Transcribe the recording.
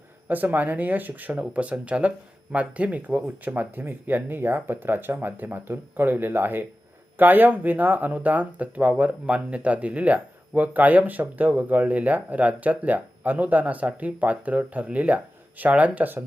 असं माननीय शिक्षण उपसंचालक, माध्यमिक व उच्च माध्यमिक यांनी या पत्राच्या माध्यमातून कळवलेलं आहे. कायम विना अनुदान तत्वावर मान्यता दिलेल्या व कायम शब्द वगळलेल्या राज्यातल्या अनुदानासाठी पात्र ठरलेल्या शाळांच्या.